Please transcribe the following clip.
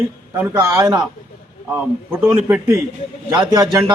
కనుక ఆయన ఫోటోని పెట్టి జాతీయ జెండా.